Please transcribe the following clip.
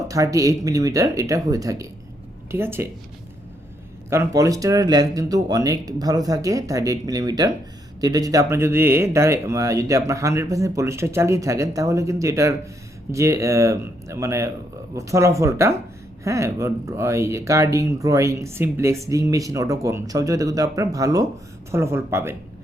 38 millimetre এটা হয়ে থাকে, ঠিক আছে। কারণ পলিস্টারের লেন্থ কিন্তু অনেক ভালো থাকে, 38 মিলিমিটার। তো এটা যদি আপনার 100% পলিস্টার চালিয়ে থাকেন তাহলে কিন্তু এটার যে মানে ফলাফলটা, হ্যাঁ, ওই carding, drawing, simplex, ring machine, autocone সব জায়গাতে কিন্তু আপনারা ভালো ফলাফল পাবেন।